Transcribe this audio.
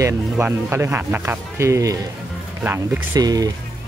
ย็นวันพฤหัสนะครับที่ หลังบิ๊กซี